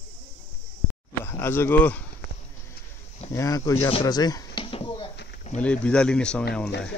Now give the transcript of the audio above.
ल, आजको यहाँको यात्रा चाहिँ मैले बिदा लिने समय आउन लाग्यो।